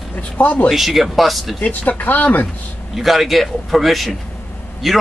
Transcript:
It's public. He should get busted. It's the Commons. You got to get permission. You don't.